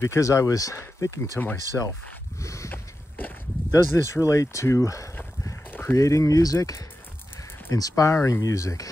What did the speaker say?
Because I was thinking to myself, does this relate to creating music, inspiring music?